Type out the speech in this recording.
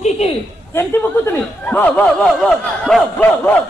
କି କେମିତି ଭୁକୁଥିଲି? ଭୋ ଭୋ ଭୋ ଭୋ ଭୋ ଭୋ ଭୋ।